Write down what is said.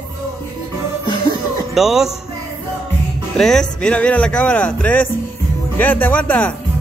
2, 3, mira, mira la cámara. 3, quédate, aguanta.